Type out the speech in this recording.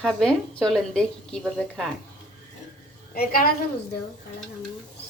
খাবে, চলেন দেখি কিভাবে খায়। কাঁটা চামচ দাও, কাঁটা চামচ।